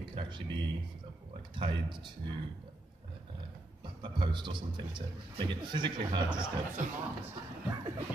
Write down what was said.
It could actually be, for example, like tied to a post or something to make it physically hard to step.